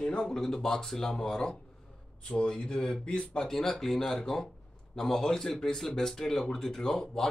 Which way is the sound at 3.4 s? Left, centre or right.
Centre.